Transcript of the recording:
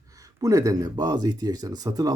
Bu nedenle bazı ihtiyaçlarını satın